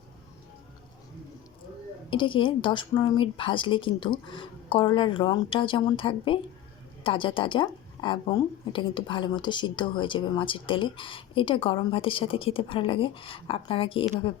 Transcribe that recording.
এটাকে 10-15 মিনিট ভাজলে কিন্তু করলার রঙটাও যেমন থাকবে তাজা তাজা, এবং এটা কিন্তু ভালো মতো সিদ্ধ হয়ে যাবে মাছের তেলে। এটা গরম ভাতের সাথে খেতে ভালো লাগে। আপনারা কি এভাবে